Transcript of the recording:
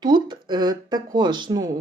Тут також, ну,